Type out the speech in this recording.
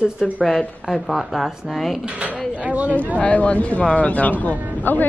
This is the bread I bought last night. I want to try one tomorrow though. Okay.